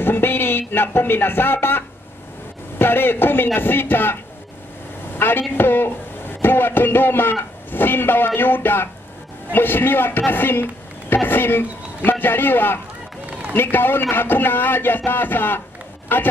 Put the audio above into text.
2017 tarehe 16 alipotua Tunduma Simba wa Yuda Mheshimiwa Kassim Majaliwa, nikaona hakuna haja sasa, acha.